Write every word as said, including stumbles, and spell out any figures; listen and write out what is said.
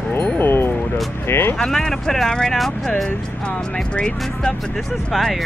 Oh, the pink. I'm not gonna put it on right now because um, my braids and stuff, but this is fire.